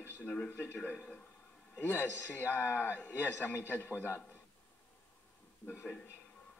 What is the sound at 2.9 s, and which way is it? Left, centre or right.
Speech, left.